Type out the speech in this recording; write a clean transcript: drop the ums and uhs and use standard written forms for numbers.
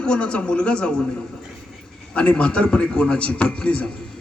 कोणाचा मुलगा जाऊ नये आणि म्हातारपणी कोणाची पत्नी जाऊ नये.